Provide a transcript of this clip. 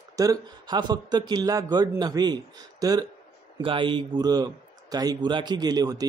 तर हा फक्त किल्ला गड नव्हे, तर गाई गुरं, काही गुराखी गेले होते.